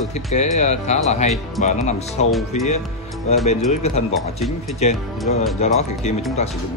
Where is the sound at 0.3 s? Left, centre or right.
Left.